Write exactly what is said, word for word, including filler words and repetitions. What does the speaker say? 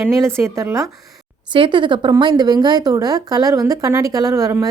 எண்ணெயில் சேர்த்துடலாம். சேர்த்ததுக்கப்புறமா இந்த வெங்காயத்தோட கலர் வந்து கண்ணாடி கலர் வர மாதிரி.